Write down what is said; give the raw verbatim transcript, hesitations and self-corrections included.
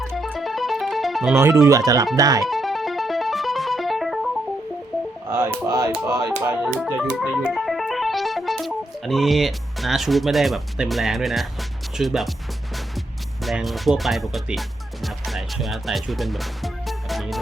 น้องๆที่ดูอยู่อาจจะหลับได้ ไปไปไปไปอย่าหยุดอย่าหยุดอย่าหยุด อันนี้นะชูดไม่ได้แบบเต็มแรงด้วยนะ ชูดแบบ แรงทั่วไปปกตินะครับใส่ชูดใส่ชูดเป็นแบบ แบบนี้ด้วย